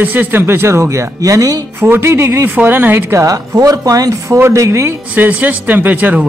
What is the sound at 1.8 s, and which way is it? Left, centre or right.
A man's voice, right.